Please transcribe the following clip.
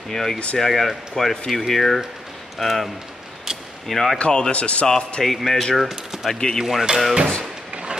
You know, you can see I got quite a few here. You know, I call this a soft tape measure. I'd get you one of those.